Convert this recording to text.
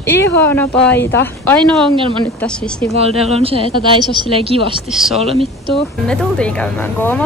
Ihana paita. Ainoa ongelma nyt tässä vissiin Valdella on se, että tätä ei saa silleen kivasti solmittua. Me tultiin käymään.